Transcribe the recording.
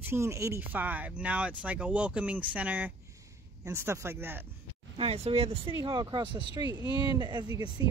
1985. Now it's like a welcoming center and stuff like that. All right, so we have the city hall across the street, and as you can see